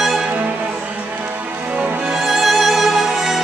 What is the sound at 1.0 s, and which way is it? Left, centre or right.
Music, right.